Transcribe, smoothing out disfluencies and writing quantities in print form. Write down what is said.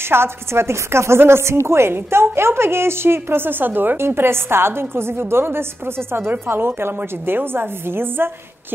Chato, porque você vai ter que ficar fazendo assim com ele. Então, eu peguei este processador emprestado, inclusive o dono desse processador falou, pelo amor de Deus, avisa que